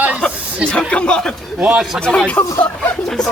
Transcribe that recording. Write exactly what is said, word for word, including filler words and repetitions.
잠깐만. 와, 잠깐만.